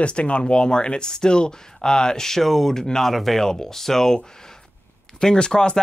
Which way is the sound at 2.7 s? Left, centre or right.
Centre.